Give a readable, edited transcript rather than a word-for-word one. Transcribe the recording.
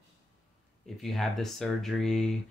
If you had this surgery,